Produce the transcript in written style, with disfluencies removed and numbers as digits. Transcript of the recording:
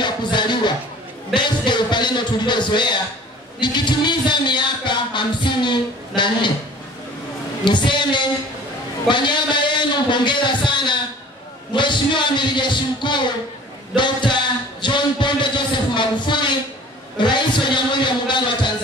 Ya kuzaliwa, birthday kwa neno tulilozoea, nikitimiza miaka 54. Niseme kwa niaba yenu hongera sana Mheshimiwa Amiri Jeshi Mkuu Dr. John Pombe Joseph Magufuli, Rais wa Jamhuri ya Muungano wa Tanzania.